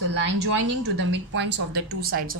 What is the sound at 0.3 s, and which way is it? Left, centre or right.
Speech, right.